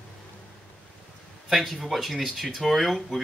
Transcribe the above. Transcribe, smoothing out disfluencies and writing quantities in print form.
Thank you for watching this tutorial. We'll be